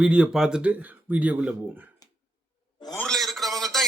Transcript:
Video பார்த்துட்டு வீடியோக்குள்ளே போவோம். ஊர்ல இருக்கிறவங்க தான்.